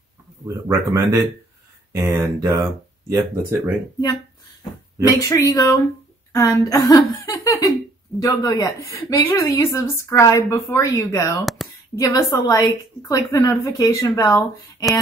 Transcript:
We recommend it. And yeah, that's it, right? Yep. Make sure you go and don't go yet. Make sure that you subscribe before you go. Give us a like, click the notification bell, and